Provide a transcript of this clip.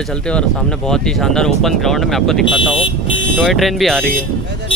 चलते हैं और सामने बहुत ही शानदार ओपन ग्राउंड में आपको दिखाता हूँ। टॉय ट्रेन भी आ रही है।